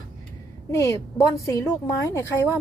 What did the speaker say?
นี่บอนสีลูกไม้เนี่ยใครว่า